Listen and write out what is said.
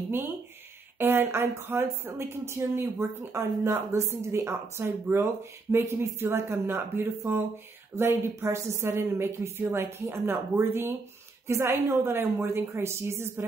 Me. And I'm constantly, continually working on not listening to the outside world, making me feel like I'm not beautiful, letting depression set in and making me feel like, hey, I'm not worthy. Because I know that I'm worthy in Christ Jesus, but